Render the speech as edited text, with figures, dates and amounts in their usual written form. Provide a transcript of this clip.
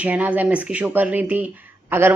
Shehnaaz MSK show कर रही थी। अगर।